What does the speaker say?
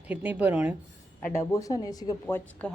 જ નહીં ભરણ્યો. આ ડબ્બો છે ને એ શીખર 5 કે.